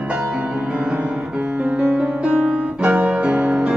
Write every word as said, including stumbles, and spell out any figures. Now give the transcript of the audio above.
(no speech)